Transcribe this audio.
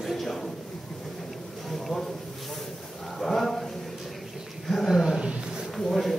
Uvaženi.